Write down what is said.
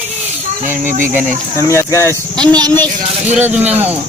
నేను మీ బి గణేష్. నేను me yes Ganesh. నేను మీ అన్వేష్. ఈరోజు మేము